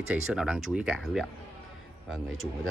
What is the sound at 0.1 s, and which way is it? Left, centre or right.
Speech, centre.